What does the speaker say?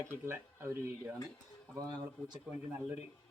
ആക്കിയിട്ടുള്ള ഒരു വീഡിയോ ആണ്. അപ്പോൾ നമ്മൾ പൂച്ചയ്ക്ക് വേണ്ടി നല്ലൊരു